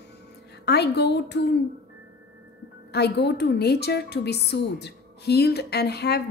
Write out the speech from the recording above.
I go to nature to be soothed, healed and have